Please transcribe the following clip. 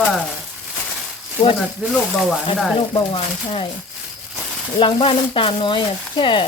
ว่า กลัว มันอาจจะเป็นโรคเบาหวานได้ อาจจะเป็นโรคเบาหวานใช่ หลังบ้านน้ำตาลน้อยอ่ะแค่